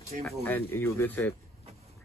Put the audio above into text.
And you will be safe.